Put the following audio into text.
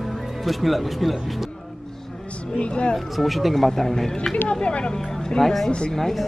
Wish me luck, wish me luck. What you got? So what you think about that one right there? You can help you right over here. Pretty nice, pretty nice.